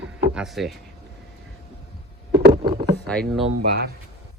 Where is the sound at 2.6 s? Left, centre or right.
Centre.